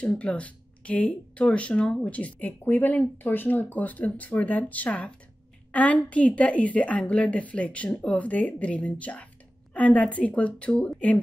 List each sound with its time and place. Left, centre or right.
0.0 s speech: centre